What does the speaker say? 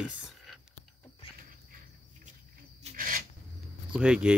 Escorreguei.